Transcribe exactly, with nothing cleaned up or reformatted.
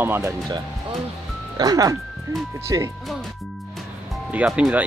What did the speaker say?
어마어마하다 진짜. 어. 그치? 어. 이게 앞입니다.